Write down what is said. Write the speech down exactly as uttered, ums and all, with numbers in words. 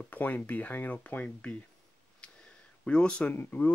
Point B, hanging off point B. We also we